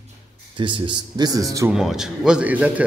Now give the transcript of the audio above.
This is too much. Is that?